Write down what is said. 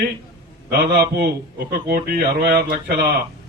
దాదాపు 1,66,00,000.